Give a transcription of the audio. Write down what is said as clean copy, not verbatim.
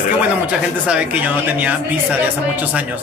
Es que bueno, mucha gente sabe que yo no tenía visa de hace muchos años.